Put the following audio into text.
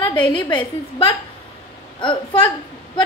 A daily basis, but